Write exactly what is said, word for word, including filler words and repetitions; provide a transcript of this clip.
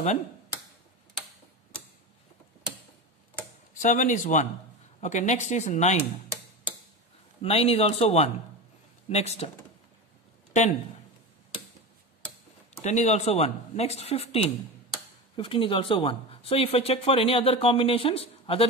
Seven. seven is one. Okay, next is nine. nine is also one. Next ten. ten is also one. Next fifteen. fifteen is also one. So if I check for any other combinations, other